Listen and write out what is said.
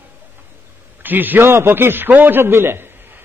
Qysh jo, po kish shkoqet bile.